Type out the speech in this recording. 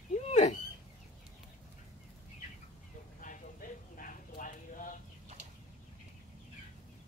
Này.